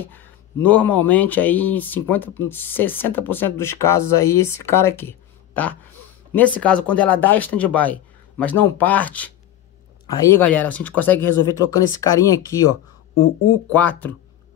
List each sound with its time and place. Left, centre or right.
0.0 s speech: centre
6.3 s speech: centre
13.1 s speech: left
13.7 s speech: centre